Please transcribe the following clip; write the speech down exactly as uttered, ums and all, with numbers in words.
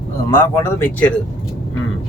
మాకుండదు mixture.